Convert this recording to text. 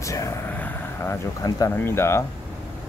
자, 아주 간단합니다.